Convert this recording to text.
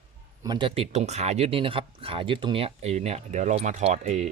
มันจะติดตรงขายึดนี่นะครับ ขายึดตรงเนี้ยไอ้เนี่ยเดี๋ยวเรามาถอดไอ้